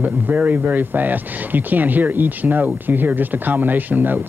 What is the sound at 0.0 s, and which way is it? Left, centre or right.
Speech, right.